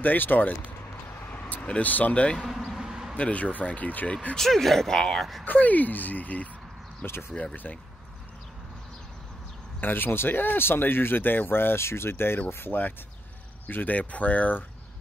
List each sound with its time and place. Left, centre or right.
0.0 s speech: left
2.7 s a sound: centre
3.2 s speech: left
4.4 s speech: centre
5.4 s speech: left
9.8 s speech: left
13.7 s speech: left